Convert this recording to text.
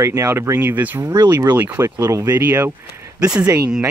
Right now to bring you this really, really quick little video. This is a